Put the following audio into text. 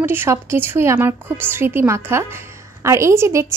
সব কিছুই আমার খুব স্মৃতি মাখা। আর এই যে দেখছি।